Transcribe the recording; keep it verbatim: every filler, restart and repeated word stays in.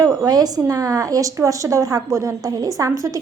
ವಯಸ್ಸಿನ ಎಷ್ಟು ವರ್ಷದವ್ರು ಹಾಕ್ಬೋದು ಅಂತ ಹೇಳಿ. ಸಾಂಸ್ಕೃತಿಕ.